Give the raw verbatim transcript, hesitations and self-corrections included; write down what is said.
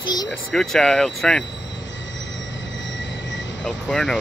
Escucha el tren. El cuerno.